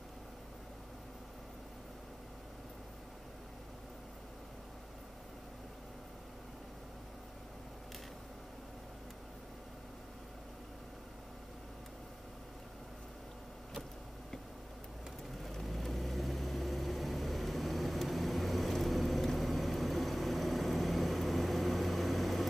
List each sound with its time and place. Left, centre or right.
15.6 s vehicle: centre